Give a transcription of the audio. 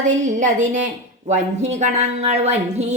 അതില്ലതിനെ വഹ്നികണങ്ങൾ വഹ്നി.